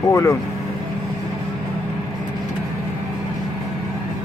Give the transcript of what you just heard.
Полю.